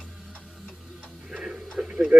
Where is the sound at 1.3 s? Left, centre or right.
Centre.